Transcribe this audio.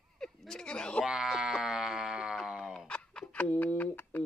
Check it out. Wow.